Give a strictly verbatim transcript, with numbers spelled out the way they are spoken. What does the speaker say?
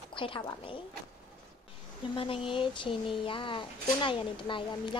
ခွဲထားပါမယ်။မြန်မာနိုင်ငံရဲ့အခြေအနေအရကိုးနာရီကနေတစ်နာရီကမီး